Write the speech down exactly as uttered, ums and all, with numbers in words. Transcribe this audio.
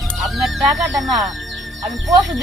আপনার টাকাটা না আমি পরশু।